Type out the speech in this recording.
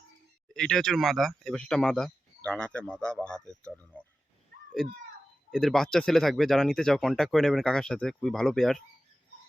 এইটা হচ্ছে ওর মাদা, এবার সেটা মাদা। ডান হাতে মাদা, বা হাতে নর। এদের বাচ্চা ছেলে থাকবে, যারা নিতে চাও কন্ট্যাক্ট করে নেবেন কাকার সাথে, খুবই ভালো পেয়ার।